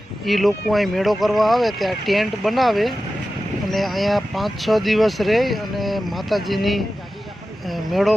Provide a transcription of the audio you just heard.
એ લોકો અહીં મેળો કરવા આવે ત્યાં ટેન્ટ બનાવે અને અહીંયા 5-6 દિવસ રહે અને માતાજીની મેળો.